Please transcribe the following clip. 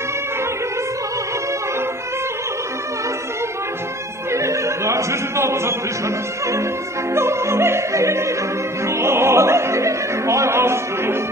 That is not sufficient. No, I ask you.